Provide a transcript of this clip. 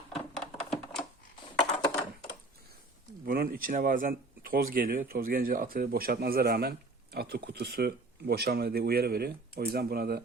Bunun içine bazen toz geliyor. Toz gelince atığı boşaltmanıza rağmen atık kutusu boşalmadı diye uyarı veriyor. O yüzden buna da